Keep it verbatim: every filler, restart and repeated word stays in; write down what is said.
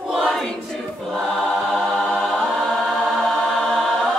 Wanting to fly.